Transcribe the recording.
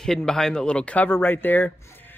Hidden behind that little cover right there.